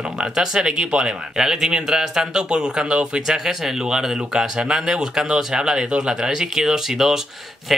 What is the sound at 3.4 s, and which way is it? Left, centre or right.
A man's voice, centre.